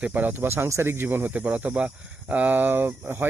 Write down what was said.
পারে, অথবা সাংসারিক জীবন হতে পারে, অথবা হয়।